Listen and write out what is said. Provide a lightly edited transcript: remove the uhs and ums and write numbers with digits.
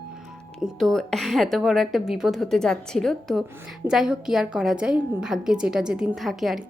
তো এত বড় একটা বিপদ হতে যাচ্ছিল। তো যাই হোক, কী আর করা যায়, ভাগ্যে যেটা যেদিন থাকে আর।